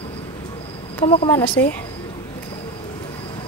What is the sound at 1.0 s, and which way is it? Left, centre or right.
Speech, centre.